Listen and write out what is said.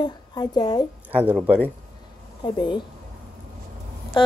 Hi, Dad. Hi, little buddy. Hi, babe.